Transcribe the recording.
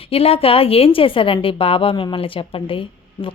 ఇలాగా ఏం చేశాడండి బాబా మిమ్మల్ని చెప్పండి?